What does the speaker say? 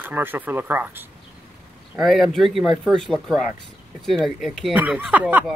Commercial for LaCroix. All right, I'm drinking my first LaCroix. It's in a can that's 12